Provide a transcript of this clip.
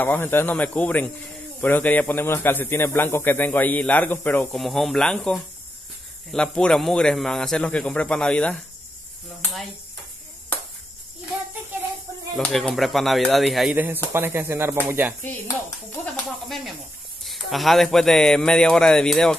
Abajo, entonces no me cubren. Por eso quería ponerme unos calcetines blancos que tengo ahí largos, pero como son blancos, la pura mugre me van a hacer los que compré para Navidad. Los Nike. ¿Y no te querés poner? Los que compré para Navidad, dije, ahí dejen sus panes que cenar, vamos ya. Sí, no, pupusas vamos a comer, mi amor. Ajá, después de media hora de video.